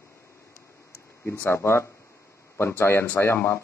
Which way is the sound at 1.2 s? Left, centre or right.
Left.